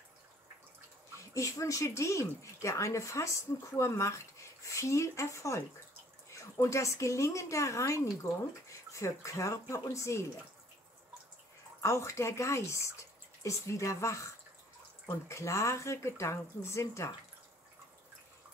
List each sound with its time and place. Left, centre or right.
1.3 s speech: left
11.8 s speech: left